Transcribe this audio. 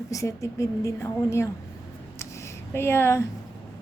Positive din ako niya. Kaya,